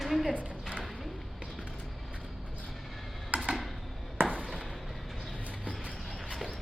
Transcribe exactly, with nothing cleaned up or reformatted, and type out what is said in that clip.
Cement వేస్తాం.